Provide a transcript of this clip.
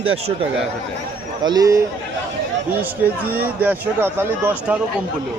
150 টাকা। তাহলে 20 কেজি 150 টাকা, তাহলে 10টারও কম পড়লো।